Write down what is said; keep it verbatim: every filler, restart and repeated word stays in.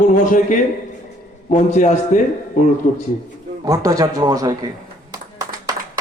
মহাশয়কে মঞ্চে আসতে অনুরোধ করছি, ভট্টাচার্য মহাশয়কে।